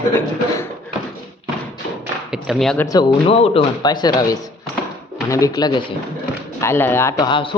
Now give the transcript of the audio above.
તમે આગળ છો, હું ન આવું તો પાછળ આવીશ, મને બીક લાગે છે. હાલ આ તો હા.